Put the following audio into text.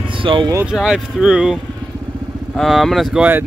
So we'll drive through. I'm gonna go ahead.